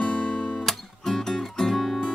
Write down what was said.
(no speech)